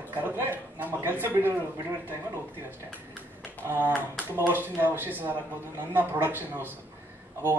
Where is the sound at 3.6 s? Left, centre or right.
Right.